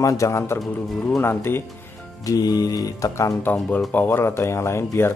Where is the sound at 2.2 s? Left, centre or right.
Left.